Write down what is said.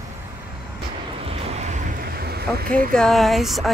Okay guys,